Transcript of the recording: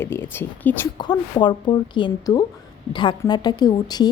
দিয়েছি। কিছুক্ষণ পরপর কিন্তু ঢাকনাটাকে উঠিয়ে।